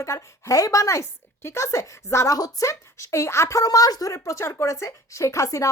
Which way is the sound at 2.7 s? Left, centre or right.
Left.